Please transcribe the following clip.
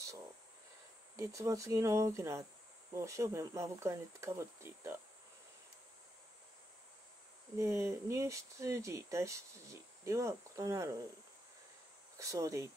装。で、つば付きの大きな帽子を目深にかぶっていた。で、入室時、退出時では異なる服装でいて。